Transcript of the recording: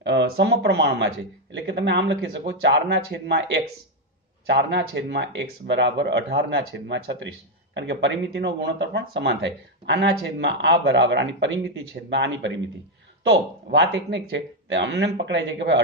સમપ્રમાણમાં છે. એટલે કે તમે આમ લખી શકો, 4ના છેદમાં એક્સ, 4ના છેદમાં એક્સ બરાબર 18ના છેદમાં 36, કારણ કે પરિમિતિનો ગુણોત્તર પણ સમાન થાય. આના છેદમાં આ બરાબર આની પરિમિતિ છેદમાં આની પરિમિતિ. તો વાત એકને એક છે, અમને એમ પકડાય છે કે ભાઈ.